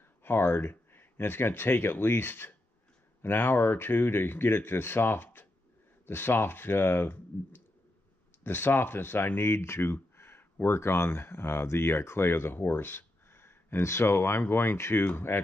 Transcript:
hard, and it's going to take at least an hour or two to get it to the softness I need to work on the clay of the horse. And so I'm going to, at